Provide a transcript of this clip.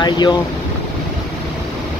Mayo.